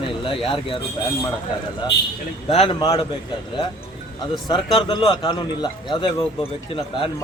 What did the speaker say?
ಇಲ್ಲ, ಯಾರಿಗ್ಯಾರು ಬ್ಯಾನ್ ಮಾಡೋಕ್ಕಾಗಲ್ಲ. ಬ್ಯಾನ್ ಮಾಡಬೇಕಾದ್ರೆ ಅದು ಸರ್ಕಾರದಲ್ಲೂ ಆ ಕಾನೂನಿಲ್ಲ. ಯಾವುದೇ ಒಬ್ಬ ವ್ಯಕ್ತಿನ ಬ್ಯಾನ್.